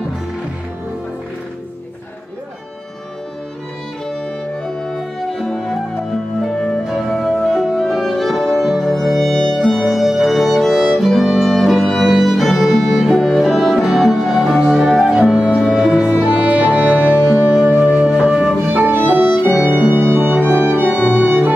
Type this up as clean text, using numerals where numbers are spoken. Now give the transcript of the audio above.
(no speech)